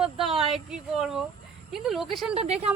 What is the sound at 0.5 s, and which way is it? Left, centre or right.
Speech, centre.